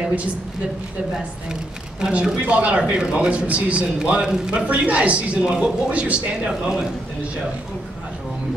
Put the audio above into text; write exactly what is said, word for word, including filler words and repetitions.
Which is the, the best thing. I'm sure we've all got our favorite moments from season one, but for you guys, season one, what, what was your standout moment in the show? Oh, God.